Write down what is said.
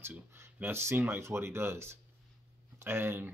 To. And that seems like what he does. And